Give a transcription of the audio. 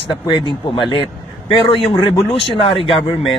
Na pwedeng pumalit. Pero yung revolutionary government,